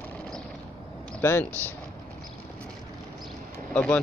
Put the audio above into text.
Bent a bunch.